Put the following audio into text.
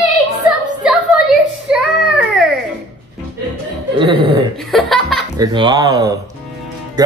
Some stuff on your shirt. It's loud.